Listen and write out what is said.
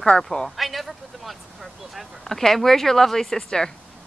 Carpool. I never put them on for carpool, ever. Okay, where's your lovely sister?